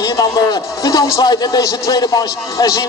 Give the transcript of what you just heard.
Hier dan de dans uit in deze tweede manche. En zien.